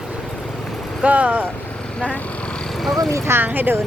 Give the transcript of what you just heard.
ก็นะเขาก็มีทางให้เดิน